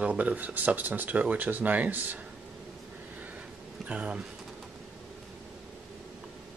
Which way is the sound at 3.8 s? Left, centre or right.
Centre.